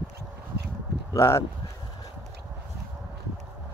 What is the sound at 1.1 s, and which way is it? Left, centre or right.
Speech, left.